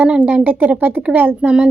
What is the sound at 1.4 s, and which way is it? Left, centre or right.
Speech, right.